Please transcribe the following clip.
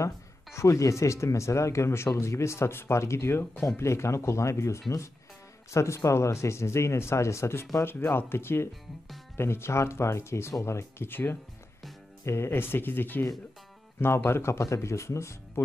Full diye seçtim mesela. Görmüş olduğunuz gibi status bar gidiyor. Komple ekranı kullanabiliyorsunuz. Status bar olarak seçtiğinizde yine sadece status bar ve alttaki benimki hardware case olarak geçiyor. S8'deki navbarı kapatabiliyorsunuz.